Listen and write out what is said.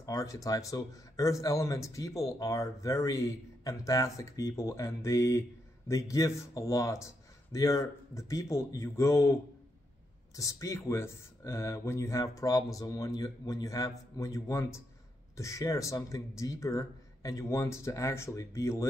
Archetype. So earth element people are very empathic people, and they give a lot. They are the people you go to speak with when you have problems, or when you want to share something deeper and you want to actually be